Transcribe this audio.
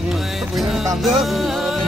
Kamjwk.